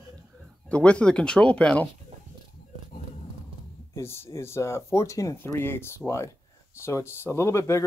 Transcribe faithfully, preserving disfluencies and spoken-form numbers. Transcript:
The width of the control panel is, is uh, fourteen and three eighths wide. So it's a little bit bigger.